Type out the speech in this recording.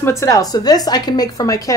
Mozzarella. So this I can make for my kids.